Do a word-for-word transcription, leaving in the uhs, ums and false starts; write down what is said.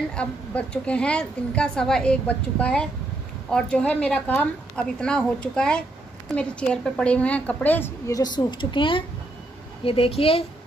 अब बज चुके हैं दिन का सवा एक बज चुका है और जो है मेरा काम अब इतना हो चुका है। मेरी चेयर पे पड़े हुए हैं कपड़े, ये जो सूख चुके हैं, ये देखिए।